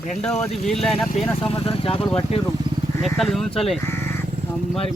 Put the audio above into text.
రెండవది వీళ్ళైనా పోయిన సంవత్సరం చేపలు పట్టిర్రు, లెక్కలు చూపించలే. మరి.